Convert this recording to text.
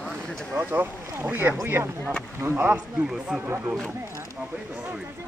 走走，好野好野，好了，录了4分多钟。往回走。